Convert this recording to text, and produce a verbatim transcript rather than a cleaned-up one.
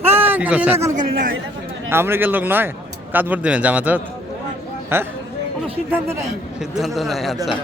কি করছেন? আমেরিকার লোক নয়, কাজ ভোট দেবেন জামাত? হ্যাঁ, কোনো সিদ্ধান্ত নেই। সিদ্ধান্ত নাই। আচ্ছা।